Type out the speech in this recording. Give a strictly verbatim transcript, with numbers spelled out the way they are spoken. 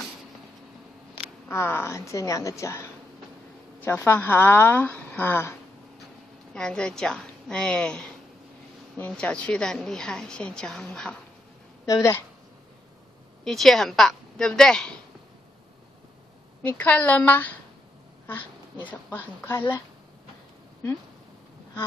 啊，这两个脚，脚放好啊，你看这脚，哎，你脚屈的很厉害，现在脚很好，对不对？一切很棒，对不对？你快乐吗？啊，你说我很快乐，嗯。